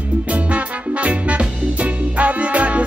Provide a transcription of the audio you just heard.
Have you got the